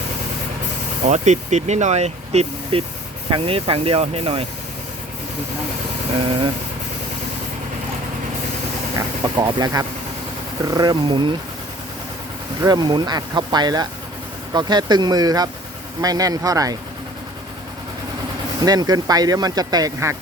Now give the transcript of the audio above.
อ๋อติดนิดหน่อย ติดฝั่งนี้ฝั่งเดียวนิดหน่อย ติดนั่น เออ อ่ะประกอบแล้วครับ เริ่มหมุน เริ่มหมุนอัดเข้าไปแล้ว ก็แค่ตึงมือครับ ไม่แน่นเท่าไหร่ แน่นเกินไปเดี๋ยวมันจะแตกหัก